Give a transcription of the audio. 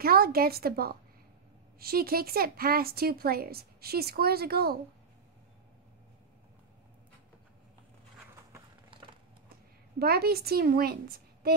Raquel gets the ball. She kicks it past two players. She scores a goal. Barbie's team wins. They